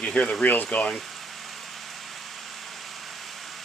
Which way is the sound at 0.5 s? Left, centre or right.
Left.